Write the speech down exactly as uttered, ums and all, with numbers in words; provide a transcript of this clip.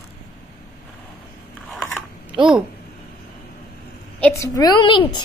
Ooh. It's rooming.